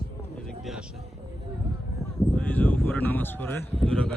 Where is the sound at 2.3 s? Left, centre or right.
Centre.